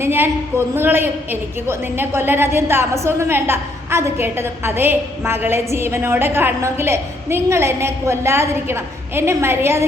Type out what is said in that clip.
ഞാൻ കൊന്നുകളയും. എനിക്ക് നിന്നെ കൊല്ലാൻ അധികം താമസമൊന്നും വേണ്ട. അത് കേട്ടതും അതേ മകളെ ജീവനോടെ കാണണമെങ്കിൽ നിങ്ങൾ എന്നെ കൊല്ലാതിരിക്കണം. എന്നെ മര്യാദ.